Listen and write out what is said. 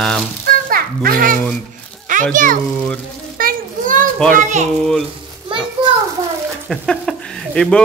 આમ ગુંદ, ખજૂર, ફળ, ફૂલ એ બહુ.